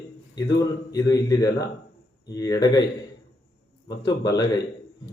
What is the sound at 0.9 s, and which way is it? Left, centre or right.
Speech, centre.